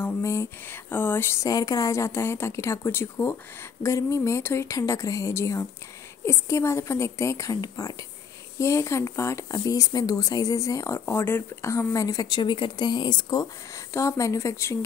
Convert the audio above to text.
में सैर कराया जाता है ताकि ठाकुर जी को गर्मी में थोड़ी ठंडक रहे। जी हाँ, इसके बाद अपन देखते हैं खंड पाठ। यह है खंड पाठ। अभी इसमें दो साइजेस हैं और ऑर्डर हम मैन्युफैक्चर भी करते हैं इसको, तो आप मैन्युफैक्चरिंग।